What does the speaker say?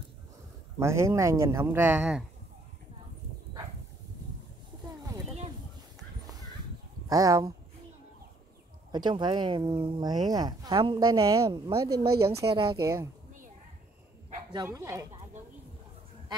Mà Hiến này nhìn không ra ha. Phải không? Phải chứ không phải mà Hiến à? Không, đây nè, mới dẫn xe ra kìa. Giống vậy.